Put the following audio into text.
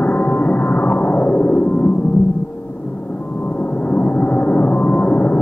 (no speech)